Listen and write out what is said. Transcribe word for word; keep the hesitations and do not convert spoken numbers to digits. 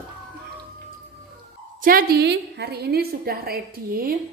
Jadi hari ini sudah ready.